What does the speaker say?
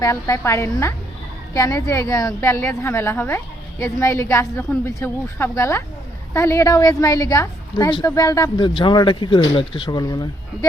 বেলতায় পারেন না কেন যে বেললে ঝামেলা হবে। এজমাইলি গাছ যখন বলছে ও সব গালা, তাহলে এটাও এজমাইলি গাছ, তাহলে তো বেলটা। ঝামেলাটা কি করে হলো আজকে সকালবেলা?